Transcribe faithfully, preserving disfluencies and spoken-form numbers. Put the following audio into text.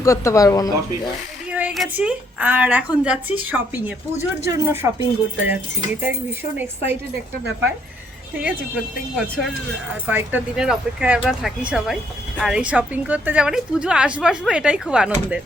করতে পারবো না। রেডি হয়ে গেছি আর এখন যাচ্ছি শপিং এ, পুজোর জন্য শপিং করতে যাচ্ছি। এটা এক ভীষণ এক্সাইটেড একটা ব্যাপার, ঠিক আছে? প্রত্যেক বছর আহ, কয়েকটা দিনের অপেক্ষায় আমরা থাকি সবাই, আর এই শপিং করতে যাওয়া মানে পুজো আসবো আসবো, এটাই খুব আনন্দের।